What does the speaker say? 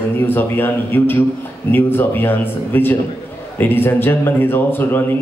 News Abhiyan YouTube, News Abhiyan's Vision. Ladies and gentlemen, he is also running.